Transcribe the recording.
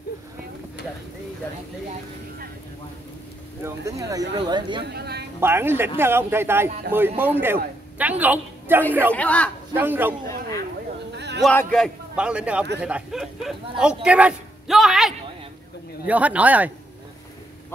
Bản lĩnh đàn ông thầy Tài 14 đều. Trắng rụng. Chân rụng. Chân rụng. Quá ghê, bản lĩnh đàn ông của thầy Tài. Ok bên. Vô hả? Vô hết nổi rồi.